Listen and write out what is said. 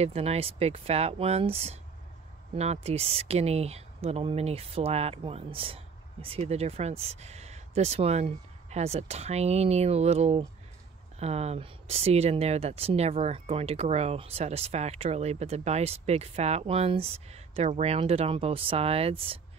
The nice big fat ones, not these skinny little mini flat ones. You see the difference? This one has a tiny little seed in there that's never going to grow satisfactorily, but the nice big fat ones, they're rounded on both sides.